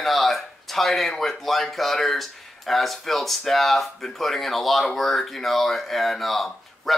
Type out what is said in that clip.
Tied in with Linecutterz as field staff, been putting in a lot of work, you know, and